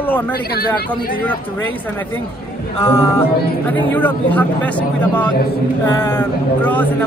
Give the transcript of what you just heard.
Americans that are coming to Europe to race, and I think Europe, you have the best circuit about cross and.